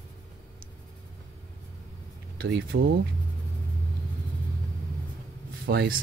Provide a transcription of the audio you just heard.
3 4 5.